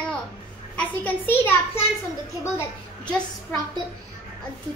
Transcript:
As you can see, there are plants on the table that just sprouted.